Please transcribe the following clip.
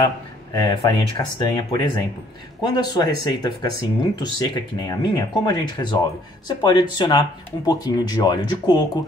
farinha de castanha, por exemplo. Quando a sua receita fica assim muito seca, que nem a minha, como a gente resolve? Você pode adicionar um pouquinho de óleo de coco.